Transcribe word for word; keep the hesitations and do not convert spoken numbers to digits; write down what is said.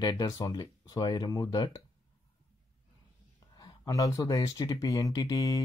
Headers only, so I remove that. And also the H T T P entity.